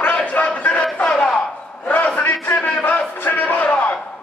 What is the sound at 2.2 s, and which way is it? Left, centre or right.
Music, left.